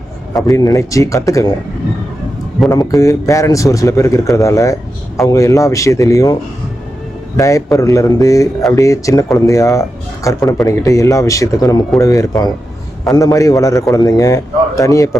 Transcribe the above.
அப்படின்னு நினச்சி கற்றுக்கங்க. இப்போ நமக்கு பேரண்ட்ஸ் ஒரு சில பேருக்கு இருக்கிறதால அவங்க எல்லா விஷயத்துலேயும் டயப்பர்லேருந்து அப்படியே சின்ன குழந்தையா கற்பனை பண்ணிக்கிட்டு எல்லா விஷயத்துக்கும் நம்ம கூடவே இருப்பாங்க. அந்த மாதிரி வளர்கிற குழந்தைங்க தனியாக.